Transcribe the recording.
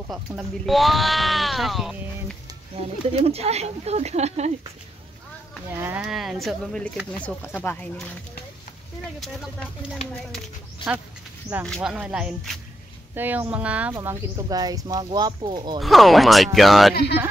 Suka akong nabili. Wow! Tiyahin. Yan, ito yung tiyahin ko, guys. Yan. So, bumili kami ng suka sa bahay nila. Half lang. Wala na may lain. Ito yung mga pamangkin ko, guys. Mga gwapo. Oh, Oh my God.